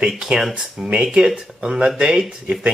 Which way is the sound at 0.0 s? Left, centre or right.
Centre.